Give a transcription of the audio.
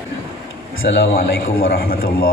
Assalamualaikum warahmatullahi.